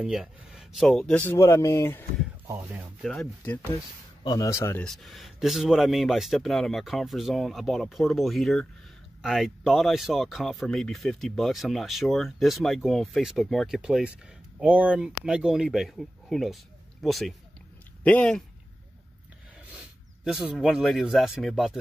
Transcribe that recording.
Yet. So this is what I mean. Oh, damn. Did I dent this? Oh, no, that's how it is. This is what I mean by stepping out of my comfort zone. I bought a portable heater. I thought I saw a comp for maybe 50 bucks. I'm not sure. This might go on Facebook Marketplace or might go on eBay. Who knows? We'll see. Then this is one lady was asking me about this.